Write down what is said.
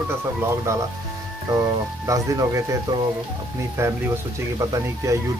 छोटा सा व्लॉग डाला। तो 10 दिन हो गए थे, तो अपनी फैमिली वो सोची कि पता नहीं क्या।